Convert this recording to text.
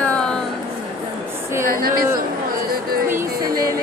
C'est La maison Oui, c'est les